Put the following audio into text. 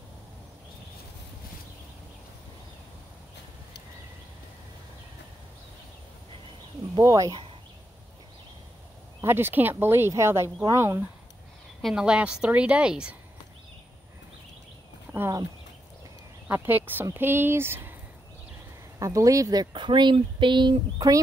Boy, I just can't believe how they've grown in the last 3 days. I picked some peas. I believe they're cream